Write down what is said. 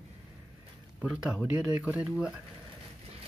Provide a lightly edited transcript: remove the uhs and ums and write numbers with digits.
Baru tahu dia ada ekornya dua.